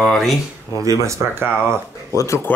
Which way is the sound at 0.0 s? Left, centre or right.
Centre.